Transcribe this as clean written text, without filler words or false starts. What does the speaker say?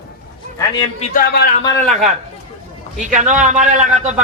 MP তো আবার আমার এলাকার, কেন আমার এলাকা তো।